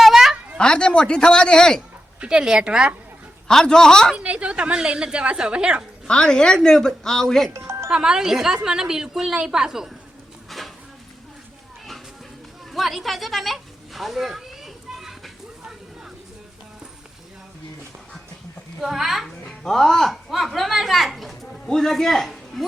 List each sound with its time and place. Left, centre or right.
0.0 s a sound: centre
0.6 s speech: centre
2.2 s speech: centre
3.5 s speech: centre
4.1 s speech: right
6.1 s speech: centre
7.5 s music: right
7.9 s speech: centre
12.7 s cat: centre
18.8 s speech: centre